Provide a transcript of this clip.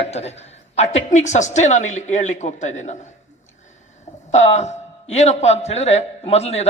ಆಗ್ತದೆ. ಆ ಟೆಕ್ನಿಕ್ಸ್ ಅಷ್ಟೇ ನಾನು ಇಲ್ಲಿ ಹೇಳಲಿಕ್ಕೆ ಹೋಗ್ತಾ ಇದ್ದೇನೆ ನಾನು. ಏನಪ್ಪಾ ಅಂತ ಹೇಳಿದ್ರೆ, ಮೊದಲನೇದಾಗಿ.